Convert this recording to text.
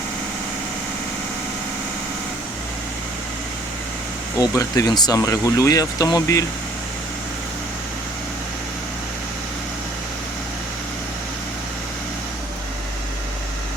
Оберти він сам регулює автомобіль.